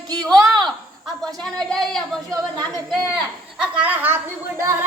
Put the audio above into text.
કી હો, આ પૈસા નહીં જાય, આ પૈસો હવે ના મેકે. આ કાળા હાથની કોઈ ડર.